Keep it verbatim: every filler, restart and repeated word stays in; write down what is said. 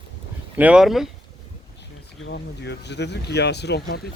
Ne var mı? Yasir var mı diyor. Bize dedim ki Yasir olmadığı.